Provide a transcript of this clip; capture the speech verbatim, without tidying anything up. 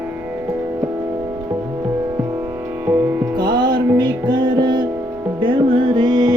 ಕಾರ್ಮಿಕರ ಬೆವರೇ.